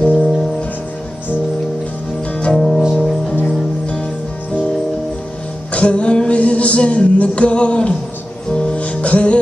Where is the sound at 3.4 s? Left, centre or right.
Left.